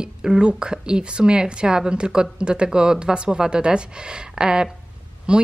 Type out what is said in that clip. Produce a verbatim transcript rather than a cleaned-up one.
Look i w sumie chciałabym tylko do tego dwa słowa dodać. E, mój